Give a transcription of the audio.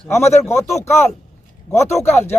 আমাদের গতকাল।